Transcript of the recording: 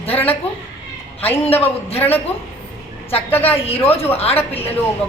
ఉద్ధరణకు, హైందవ ఉద్ధరణకు చక్కగా ఈరోజు ఆడపిల్లలు.